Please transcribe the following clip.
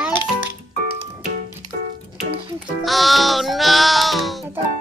Oh no!